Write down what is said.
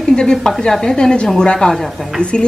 लेकिन जब ये पक जाते हैं तो इन्हें झंगोरा कहा जाता है, इसीलिए।